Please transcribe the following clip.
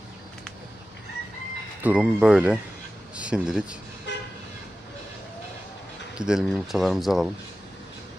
Durum böyle. Şimdilik gidelim yumurtalarımızı alalım.